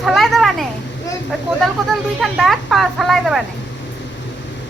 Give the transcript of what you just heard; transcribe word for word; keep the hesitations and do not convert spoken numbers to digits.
ফালাই দেবানে, ওই কোদাল কোদাল দুইখান দাঁত পা ফালাই দেবানে।